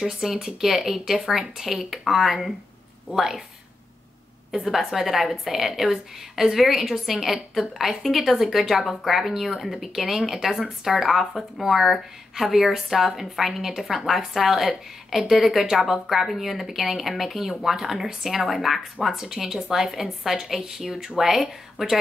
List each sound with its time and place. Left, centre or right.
0.0 s a woman's voice: centre
4.6 s a woman's voice: centre